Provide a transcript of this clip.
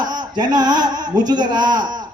ಜನ ಮುಜುಗರ.